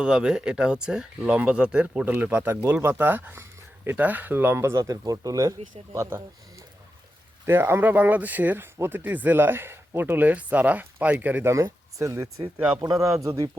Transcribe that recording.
যাবে এটা হচ্ছে লম্বা জাতের পটলের পাতা, গোল পাতা, এটা লম্বা জাতের পটলের পাতা। তো আমরা বাংলাদেশের প্রতিটি জেলায় পটলের চারা পাইকারি দামে সেল দিচ্ছি। তো আপনারা যদি